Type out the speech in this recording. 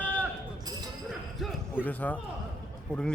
5대4 5, 6.